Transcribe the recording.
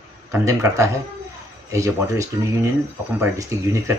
Condemn करता है। As a Border Student Union, Papum Pare District Unit का।